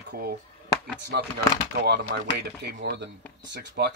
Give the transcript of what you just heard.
Cool. It's nothing I would go out of my way to pay more than $6.